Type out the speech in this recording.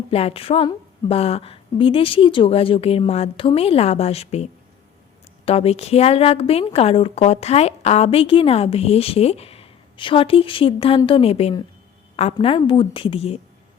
Platform বা বিদেশি যোগাযোগের মাধ্যমে লাভ আসবে। তবে খেয়াল রাখবেন, কারোর কথায় আবেগে না ভেসে সঠিক সিদ্ধান্ত নেবেন আপনার বুদ্ধি দিয়ে।